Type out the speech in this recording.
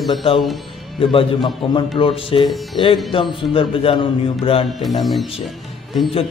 બતાવું. એ બાજુમાં common plot છે. એકદમ સુંદર મજાનું new brand tenement છે. 75.